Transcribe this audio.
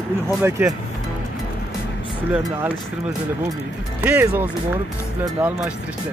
Ilhom aka ustilarini alishtirmasalar bo'lmaydi. Tez hozir borib ustilarini almashtirishlar.